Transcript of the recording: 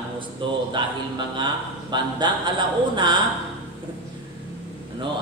Husto dahil mga bandang alauna, ano,